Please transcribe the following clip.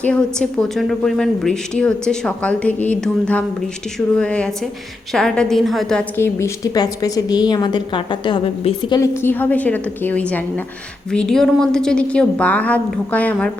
হচ্ছে প্রচণ্ড পরিমাণ বৃষ্টি হচ্ছে, সকাল থেকেই ধুমধাম বৃষ্টি শুরু হয়ে গেছে। সারাটা দিন হয়তো আজকে এই বৃষ্টি প্যাচ প্যাচে দিয়েই আমাদের কাটাতে হবে। বেসিক্যালি কী হবে সেটা তো কেউই জানি না। ভিডিওর মধ্যে যদি কেউ বা হাত ঢোকায় আমার।